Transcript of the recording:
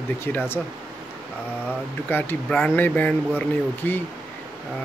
देखिरहेछ। Ducati brand नै band गर्ने हो कि?